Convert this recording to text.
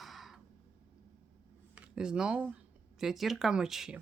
І знову п'ятірка мечів.